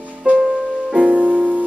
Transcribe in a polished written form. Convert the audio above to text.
(no speech)